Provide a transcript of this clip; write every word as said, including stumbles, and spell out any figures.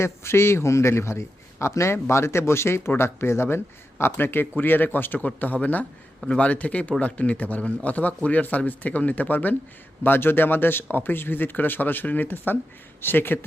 Free home delivery. আপনি বাড়িতে বসেই প্রোডাক্ট পেয়ে যাবেন, আপনাকে কুরিয়ারে কষ্ট করতে হবে না, আপনি বাড়ি থেকেই প্রোডাক্টটা নিতে পারবেন অথবা কুরিয়ার সার্ভিস থেকেও নিতে পারবেন, বা যদি আমাদের অফিস ভিজিট করে সরাসরি নিতে চান সেক্ষেত্রে।